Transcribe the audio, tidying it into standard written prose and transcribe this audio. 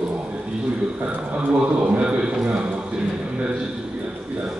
也提出一个看法。那如果这个我们要对中央有什么建议，应该祭出一两。